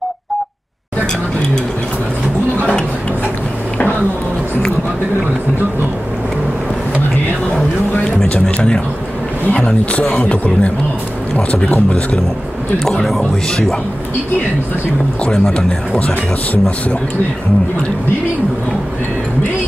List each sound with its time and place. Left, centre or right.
8.0 s a man's voice: left
12.8 s speech: centre
15.2 s a man's voice: left